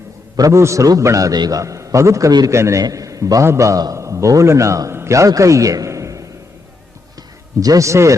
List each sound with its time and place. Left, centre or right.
0.3 s a man's voice: right
0.6 s a man's voice: right
7.6 s a man's voice: right